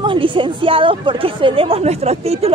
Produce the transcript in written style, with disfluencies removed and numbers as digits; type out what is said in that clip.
Licenciados porque tenemos nuestro título.